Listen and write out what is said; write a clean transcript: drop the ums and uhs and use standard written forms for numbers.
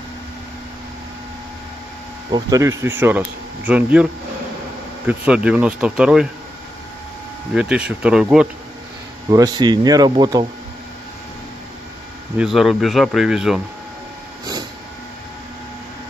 Повторюсь еще раз. John Deere 592, 2002 год. В России не работал. Из-за рубежа привезен.